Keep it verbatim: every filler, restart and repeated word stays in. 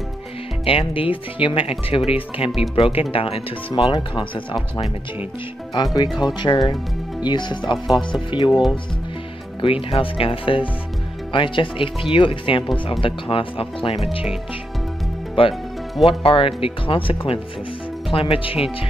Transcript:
And these human activities can be broken down into smaller causes of climate change. Agriculture, uses of fossil fuels, greenhouse gases are just a few examples of the cause of climate change. But what are the consequences? Climate change.